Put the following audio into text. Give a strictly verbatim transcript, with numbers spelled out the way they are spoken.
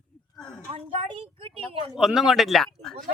ഒന്നും കൊണ്ടില്ല.